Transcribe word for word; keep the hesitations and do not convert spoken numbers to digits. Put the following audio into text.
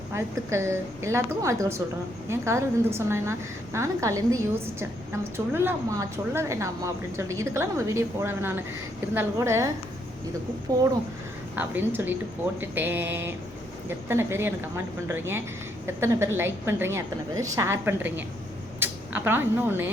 வாழ்த்துக்கள். எல்லாத்துக்கும் வாழ்த்துக்கள் சொல்கிறோம். ஏன் காதலர் தினத்துக்கு சொன்னேன்னா, நானும் காலையிலேருந்து யோசித்தேன், நம்ம சொல்லலாமா சொல்ல வேணாமா அப்படின்னு சொல்லிட்டு. இதுக்கெல்லாம் நம்ம வீடியோ போட வேணான்னு இருந்தாலும் கூட இதுக்கும் போடும் அப்படின்னு சொல்லிட்டு போட்டுட்டேன். எத்தனை பேர் எனக்கு கமெண்ட் பண்ணுறீங்க, எத்தனை பேர் லைக் பண்ணுறீங்க, எத்தனை பேர் ஷேர் பண்ணுறீங்க. அப்புறம் இன்னொன்று.